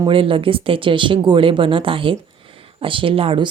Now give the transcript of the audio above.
लगेच त्याचे असे गोळे बनत आहेत, असे लाडू.